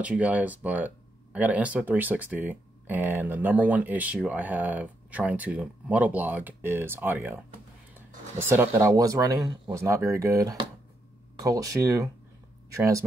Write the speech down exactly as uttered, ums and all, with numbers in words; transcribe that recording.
You guys, but I got an Insta three sixty, and the number one issue I have trying to motovlog is audio. The setup that I was running was not very good. Cold shoe, transmit.